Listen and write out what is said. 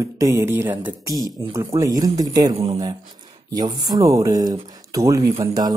விட்டு எரியிற அந்த தீ உங்களுக்குள்ளே இருந்துக்கிட்டே இருக்கணுங்க. எவ்வளோ ஒரு தோல்வி வந்தாலும்.